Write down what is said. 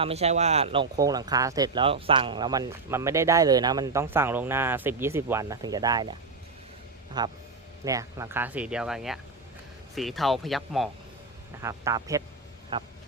ไม่ใช่ว่าลงโครงหลังคาเสร็จแล้วสั่งแล้วมันไม่ได้ได้เลยนะ มันต้องสั่งลงหน้า10-20 วันนะถึงจะได้เนี่ย นะครับ เนี่ยหลังคาสีเดียวกันเงี้ย สีเทาพยับหมอก นะครับ ตาเพชรครับ